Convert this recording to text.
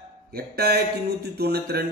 8192.